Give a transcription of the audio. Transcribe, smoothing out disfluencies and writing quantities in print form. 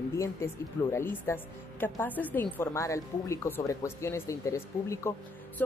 Independientes y pluralistas, capaces de informar al público sobre cuestiones de interés público, son.